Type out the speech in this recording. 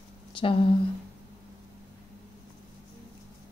4।